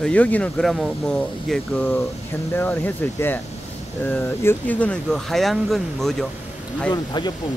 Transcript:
여기는 그러면 뭐 이게 그 현대화를 했을 때 이거는 그 하얀 건 뭐죠? 이거는 다겹봉.